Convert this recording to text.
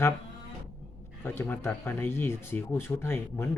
ครับ ก็จะมาตัดภายใน 24 คู่ชุดให้เหมือน